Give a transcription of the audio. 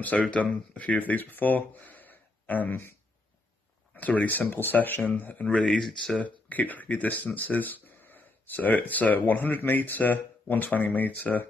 So we've done a few of these before. It's a really simple session and really easy to keep track of your distances. So it's a 100 metre, 120 metre,